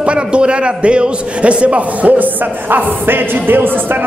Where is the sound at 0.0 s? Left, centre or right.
Right.